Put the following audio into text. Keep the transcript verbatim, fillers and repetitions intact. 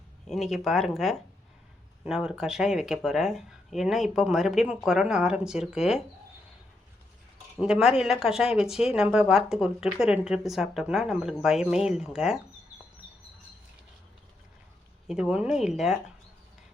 இன்றைக்கி பாருங்கள், நான் ஒரு கஷாயம் வைக்க போகிறேன். ஏன்னா இப்போ மறுபடியும் கொரோனா ஆரம்பிச்சிருக்கு. இந்த மாதிரி எல்லாம் கஷாயம் வச்சு நம்ம வாரத்துக்கு ஒரு ட்ரிப்பு ரெண்டு ட்ரிப்பு சாப்பிட்டோம்னா நம்மளுக்கு பயமே இல்லைங்க. இது ஒன்றும் இல்லை.